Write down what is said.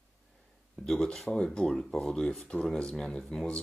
Długotrwały ból powoduje wtórne zmiany w mózgu.